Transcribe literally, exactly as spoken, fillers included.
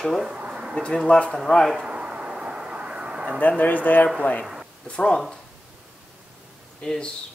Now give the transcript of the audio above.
Between left and right, and then there is the airplane. The front is